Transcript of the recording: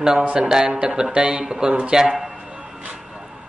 ក្នុងសន្តានទឹកបតីប្រគុណម្ចាស់។